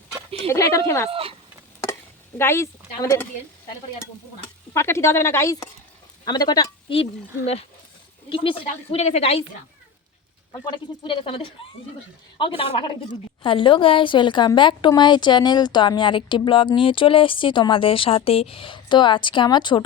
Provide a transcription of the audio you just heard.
এগুলো এটা famous guys. আমাদের পাটকাঠি দেওয়া যাবে না গাইস। আমাদের কটা কিসমিস পুড়ে গেছে গাইস, অল্প কটা কিসমিস পুড়ে গেছে আমাদের। অঙ্কিত আমার বাসাটা একটু। Hello guys, welcome back to my channel. তো আমি আরেকটি ব্লগ নিয়ে চলে এসেছি তোমাদের সাথে। তো আজকে আমার ছোট